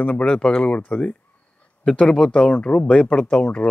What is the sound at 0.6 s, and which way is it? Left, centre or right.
Speech, left.